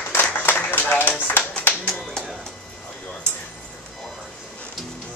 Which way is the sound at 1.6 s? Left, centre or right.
Left.